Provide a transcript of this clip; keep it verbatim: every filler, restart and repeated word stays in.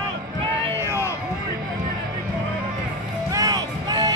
Veijo!